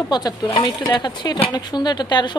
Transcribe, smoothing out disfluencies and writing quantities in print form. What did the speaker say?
75। আমি একটু দেখাচ্ছি, এটা অনেক সুন্দর, এটা 1300।